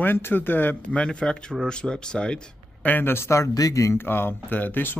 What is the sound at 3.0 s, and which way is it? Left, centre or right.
Speech, left.